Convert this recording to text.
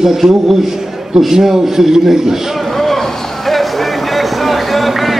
Συνταξιούχους, τους νέους, τις γυναίκες.